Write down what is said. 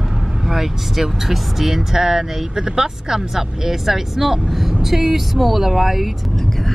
Road's still twisty and turny, but the bus comes up here, so it's not too small a road. Look at